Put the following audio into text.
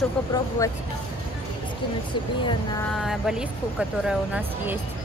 Попробовать скинуть себе на боливку, которая у нас есть.